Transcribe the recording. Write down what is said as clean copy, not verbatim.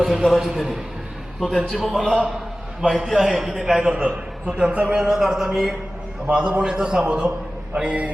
असेल कदाचित त्यांनी, तो त्यांची पण मला माहिती आहे की ते काय करतात. सो त्यांचा वेळ न काढता मी माझं बोलणं इथंच थांबवतो आणि.